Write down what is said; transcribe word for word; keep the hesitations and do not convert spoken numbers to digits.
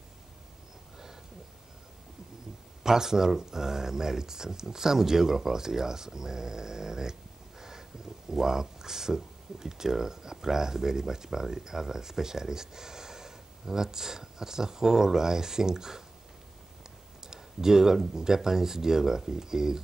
Personal uh, merits. Some geographers, yes, may make works which are applied very much by other specialists. But at the whole, I think Japanese geography is.